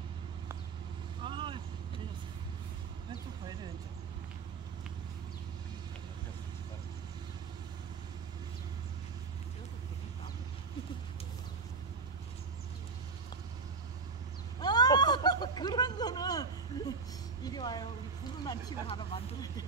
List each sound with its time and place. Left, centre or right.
1.2 s vehicle: centre
14.6 s a sound: centre
17.4 s speech: centre